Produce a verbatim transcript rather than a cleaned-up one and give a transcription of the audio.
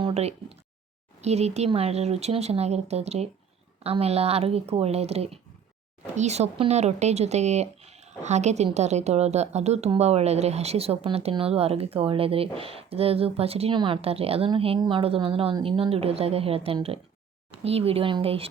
ನೋಡಿರಿ, ಈ ರೀತಿ ಮಾಡಿದ್ರೆ ರುಚಿನೂ ಚೆನ್ನಾಗಿರ್ತದೆ ರೀ, ಆಮೇಲೆ ಆರೋಗ್ಯಕ್ಕೂ ಒಳ್ಳೇದು ರೀ. ಈ ಸೊಪ್ಪನ್ನ ರೊಟ್ಟಿ ಜೊತೆಗೆ ಹಾಗೆ ತಿಂತಾರೆ ರೀ ತೊಳೆದು, ಅದು ತುಂಬ ಒಳ್ಳೇದು ರೀ. ಹಸಿ ಸೊಪ್ಪನ್ನ ತಿನ್ನೋದು ಆರೋಗ್ಯಕ್ಕೆ ಒಳ್ಳೇದು ರೀ. ಇದರದ್ದು ಪಚಡಿನೂ ಮಾಡ್ತಾರೆ ರೀ. ಅದನ್ನು ಹೆಂಗೆ ಮಾಡೋದು ಅಂದ್ರೆ ಒಂದು ಇನ್ನೊಂದು ವಿಡಿಯೋದಾಗ ಹೇಳ್ತೇನೆ ರೀ. ಈ ವಿಡಿಯೋ ನಿಮಗೆ ಇಷ್ಟ.